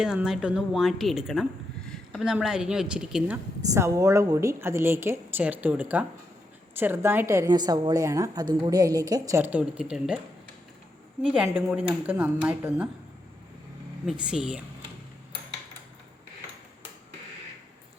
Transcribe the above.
നന്നായിട്ടൊന്ന് വാട്ടിയെടുക്കണം. അപ്പോൾ നമ്മൾ അരിഞ്ഞു വെച്ചിരിക്കുന്ന സവോള കൂടി അതിലേക്ക് ചേർത്ത് കൊടുക്കാം. ചെറുതായിട്ട് അരിഞ്ഞ സവോളയാണ്, അതും കൂടി അതിലേക്ക് ചേർത്ത് കൊടുത്തിട്ടുണ്ട്. ഇനി രണ്ടും കൂടി നമുക്ക് നന്നായിട്ടൊന്ന് മിക്സ് ചെയ്യാം.